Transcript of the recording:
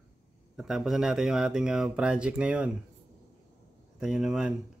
Natapos na natin yung ating project ngayon. Ito nyo naman.